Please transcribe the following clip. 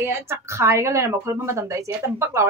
ꯆꯈꯥꯏꯔꯒ ꯂꯩꯔꯝꯕ ꯈꯣꯠꯂꯝꯕ ꯃꯇꯝꯗ ꯑꯩꯁꯦ ꯍꯦꯛꯇ ꯕꯛ ꯂꯥꯎꯔ꯫